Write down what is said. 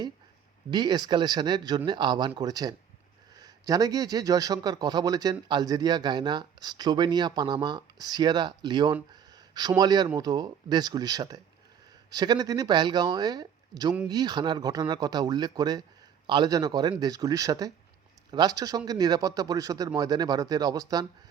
D এসকালেশনের জন্য আহ্বান করেছেন। জানা গিয়েছে, জয়শঙ্কর কথা বলেছেন Algeria, Guyana, Slovenia, Panama, Sierra Leone, সোমালিয়ার মতো দেশগুলির সাথে। সেখানে তিনি পেহেলগাঁওয়ে জঙ্গি হানার ঘটনার কথা উল্লেখ করে আলোচনা করেন দেশগুলির সাথে। রাষ্ট্রসংঘের নিরাপত্তা পরিষদের ময়দানে ভারতের অবস্থান।